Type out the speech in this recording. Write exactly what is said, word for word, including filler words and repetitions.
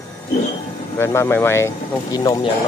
เกิดมาใหม่ๆ ต้องกินนมอย่าง